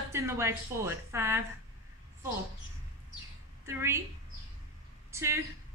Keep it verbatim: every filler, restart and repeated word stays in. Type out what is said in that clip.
Lifting the weight forward. Five, four, three, two,